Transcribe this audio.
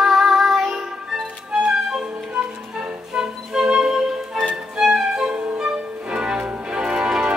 (no speech)